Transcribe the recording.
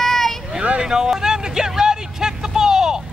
You ready, Noah? For them to get ready, kick the ball.